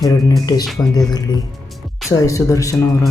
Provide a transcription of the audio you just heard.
ಎರಡನೇ ಟೆಸ್ಟ್ ಪಂದ್ಯದಲ್ಲಿ ಸಾಯಿ ಸುದರ್ಶನ್ ಅವರ.